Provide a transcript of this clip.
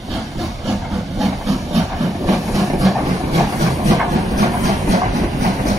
(no speech)